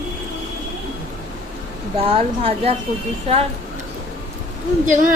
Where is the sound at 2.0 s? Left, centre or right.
Right.